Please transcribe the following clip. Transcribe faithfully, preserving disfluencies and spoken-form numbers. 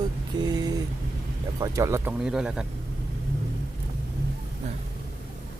เค เดี๋ยวขอจอดรถตรงนี้ด้วยแล้วกัน นะ